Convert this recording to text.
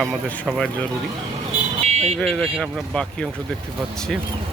আমাদের সবাই জরুরি। এইভাবে দেখেন আমরা বাকি অংশ দেখতে পাচ্ছি।